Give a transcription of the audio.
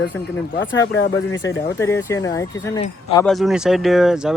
દર્શન કરીને પાછા આપણે આ બાજુની સાઈડ આવતા રહ્યા છીએ અને અહીંથી છે ને આ બાજુની સાઈડ જવા.